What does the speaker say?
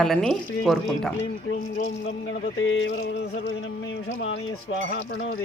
కోరుకుంటాం. క్లీం క్లూం గ్లౌం గం గణపతే వరవరద సర్వజనం మే వశమానయ స్వాహ ప్రణో.